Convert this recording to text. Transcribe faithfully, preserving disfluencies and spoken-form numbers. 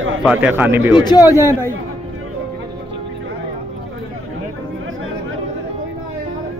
फातिहा खानी भी हो रही है। पीछे हो जाए भाई।